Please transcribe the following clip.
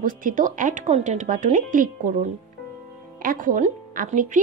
অবস্থিত add content বাটনে click করুন। এখন আপনি।